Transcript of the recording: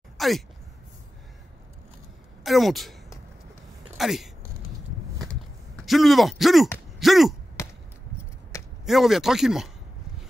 Allez. Allez, on monte. Allez. Genou devant, genou, genou. Et on revient tranquillement.